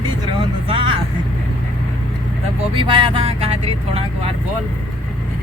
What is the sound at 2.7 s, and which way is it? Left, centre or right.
Vehicle, right.